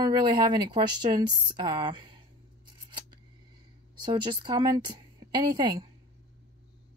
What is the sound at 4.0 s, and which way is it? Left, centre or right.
A woman's voice, centre.